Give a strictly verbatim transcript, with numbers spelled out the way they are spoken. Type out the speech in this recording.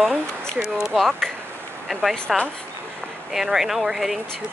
To walk and buy stuff, and right now we're heading to